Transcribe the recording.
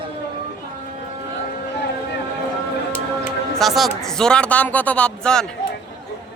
চাচা, জোড়ার দাম কত বাপজান?